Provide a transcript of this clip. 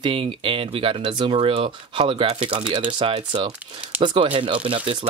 Thing, and we got an Azumaril holographic on the other side. So let's go ahead and open up this